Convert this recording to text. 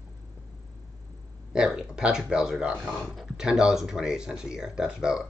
There we go. PatrickBelzer.com. $10.28 a year. That's about